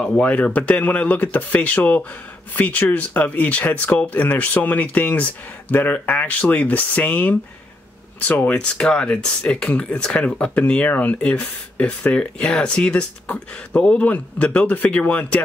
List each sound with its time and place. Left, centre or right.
0.0 s speech: centre